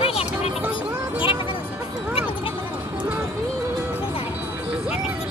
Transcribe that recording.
Рак позвоночника. Как он рак позвоночника?